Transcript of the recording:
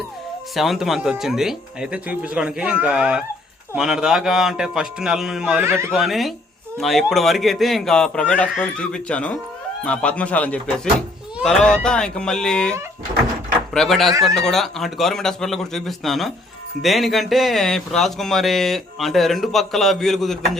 7th month వచ్చింది. అయితే చూపించుకోవడానికి ఇంకా మొన్నటి దాకా అంటే ఫస్ట్ నెల నుండి మొదలు పెట్టుకొని ఇప్పటి వరకు అయితే ఇంకా ప్రైవేట్ హాస్పిటల్ చూపించాను నా పద్మశాల అని చెప్పేసి. తర్వాత ఇంకా మళ్ళీ ప్రైవేట్ హాస్పిటల్ కూడా అంటే గవర్నమెంట్ హాస్పిటల్ కూడా చూపిస్తున్నాను. దేనికంటే ఇప్పుడు రాజకుమారి అంటే రెండు పక్కల వీలు కుదురుతుందని.